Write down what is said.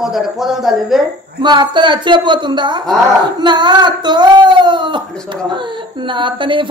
పోదాం తల్లి. మా అత్త చచ్చిపోతుందా? నా అత్తో నా అత్తని.